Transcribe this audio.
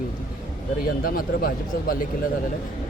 होती, तर यंदा मात्र भाजपचाच बालेकिल्ला झालेला आहे.